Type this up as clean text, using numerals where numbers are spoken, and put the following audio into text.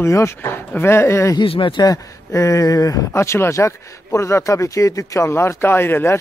Oluyor ve hizmete açılacak. Burada tabii ki dükkanlar, daireler.